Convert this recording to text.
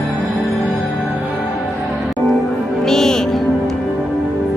นี่